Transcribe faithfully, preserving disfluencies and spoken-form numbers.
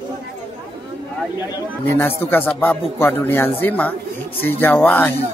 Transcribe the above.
Ninastuka sababu kwa dunia nzima sijawahi.